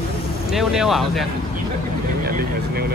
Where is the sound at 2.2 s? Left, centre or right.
Right.